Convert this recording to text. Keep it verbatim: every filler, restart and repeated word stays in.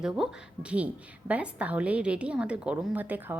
দেবো ঘি। ব্যাস, তাহলেই রেডি আমাদের গরম ভাতে খাওয়া।